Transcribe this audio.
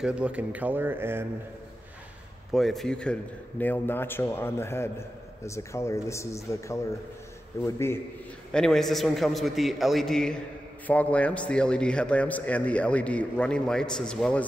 Good looking color, and boy, if you could nail Nacho on the head as a color, this is the color it would be. Anyways, this one comes with the LED fog lamps, the LED headlamps, and the LED running lights, as well as